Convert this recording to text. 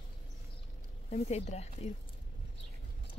نمیته درخت ایرو.